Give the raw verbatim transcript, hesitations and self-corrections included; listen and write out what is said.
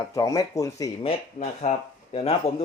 สองเมตรคูณสี่เมตรนะครับ เดี๋ยวนะผมดู